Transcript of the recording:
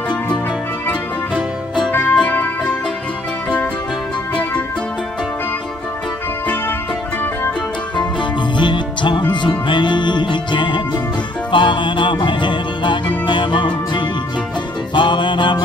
Here comes the rain again, falling on my head like a memory, falling on.